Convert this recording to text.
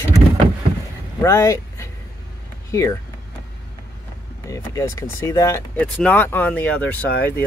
Right here. If you guys can see that. It's not on the other side. The